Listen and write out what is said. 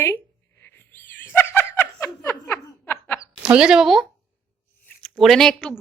হয়ে গেছে বাবু, পড়ে নে একটু।